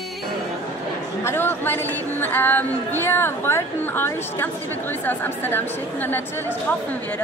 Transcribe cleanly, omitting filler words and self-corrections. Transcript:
Hallo meine Lieben, wir wollten euch ganz liebe Grüße aus Amsterdam schicken und natürlich hoffen wir,